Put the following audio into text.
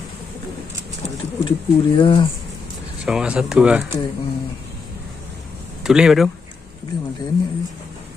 Tipu-tipu dia. Sama satu lah. Tulis baru. Tulis mana ni?